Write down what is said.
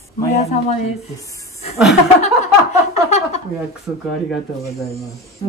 マヤ様です。お約束ありがとうございます。